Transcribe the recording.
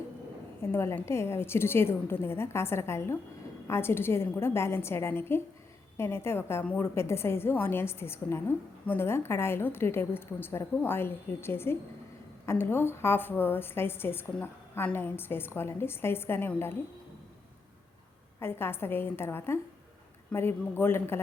ఎందువల్లంటే అవి చిరుచేదు ఉంటుంది కదా కాసరకాయల్లో, ఆ చిరుచేదును కూడా బ్యాలెన్స్ చేయడానికి నేనైతే ఒక 3 పెద్ద సైజు ఆనియన్స్ తీసుకున్నాను. ముందుగా కడాయిలో 3 టేబుల్ స్పూన్స్ వరకు ఆయిల్ హీట్ చేసి అందులో హాఫ్ స్లైస్ చేసుకున్న ఆనియన్స్ వేసుకోవాలండి. స్లైస్గానే ఉండాలి. అది కాస్త వేగిన తర్వాత మరి గోల్డెన్ కలర్.